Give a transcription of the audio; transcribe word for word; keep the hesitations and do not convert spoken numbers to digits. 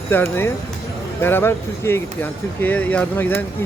Derneği beraber Türkiye'ye gitti. Yani Türkiye'ye yardıma giden ilk.